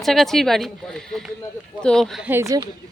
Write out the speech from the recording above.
কাছাকাছি বাড়ি। তো এই যে।